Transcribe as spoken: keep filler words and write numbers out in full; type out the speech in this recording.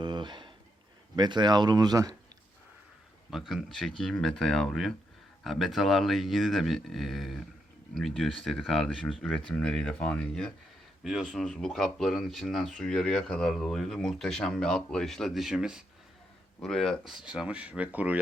Beta yavrumuza bakın, çekeyim beta yavruyu. Ha, betalarla ilgili de bir e, video istedi kardeşimiz, üretimleriyle falan ilgili. Biliyorsunuz bu kapların içinden su yarıya kadar doluydu. Muhteşem bir atlayışla dişimiz buraya sıçramış ve kuru.